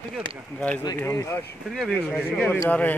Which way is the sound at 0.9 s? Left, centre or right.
Left.